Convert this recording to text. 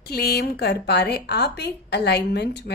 Claim कर पा रहे, आप एक अलाइनमेंट में।